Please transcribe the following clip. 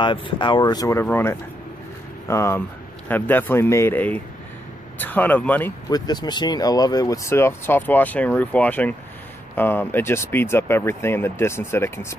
Hours or whatever on it. Have definitely made a ton of money with this machine. I love it with soft washing, roof washing. It just speeds up everything and the distance that it can